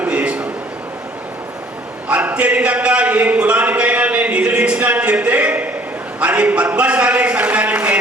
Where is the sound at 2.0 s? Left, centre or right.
Centre.